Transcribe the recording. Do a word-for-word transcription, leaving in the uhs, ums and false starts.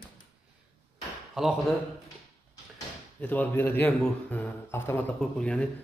Alohida e'tibor beradigan bu avtomatlar qo'yib qo'ygani.